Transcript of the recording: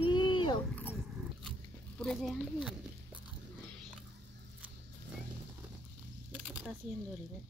Por ese ángel. ¿Qué se está haciendo el loco?